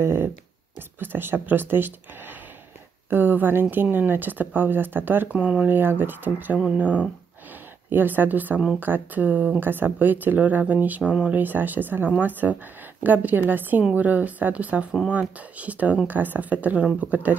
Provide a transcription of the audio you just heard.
Spuse așa prostești. Valentin în această pauză a stat doar cu mama lui, a gătit împreună. El s-a dus, a mâncat în casa băieților, a venit și mama lui, s-a așezat la masă. Gabriela singură s-a dus, a fumat și stă în casa fetelor în bucătărie.